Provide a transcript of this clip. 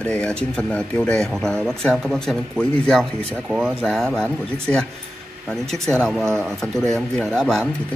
Để trên phần tiêu đề hoặc là các bác xem đến cuối video thì sẽ có giá bán của chiếc xe. Và những chiếc xe nào mà ở phần tiêu đề em ghi là đã bán thì tất